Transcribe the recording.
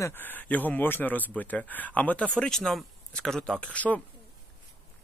Його можна розбити. А метафорично скажу так, якщо